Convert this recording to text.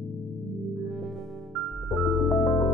(no speech)